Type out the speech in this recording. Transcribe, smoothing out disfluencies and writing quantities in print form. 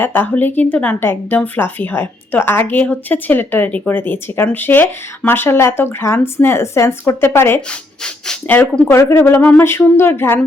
তাহলেই কিন্তু নানটা একদম ফ্লাফি হয়। তো আগে হচ্ছে ছেলেটা রেডি করে দিয়েছি, কারণ সে মাশাআল্লাহ এত ঘ্রাণ সেন্স করতে পারে, এরকম করে করে বললাম মাম্মা সুন্দর ঘ্রাণ।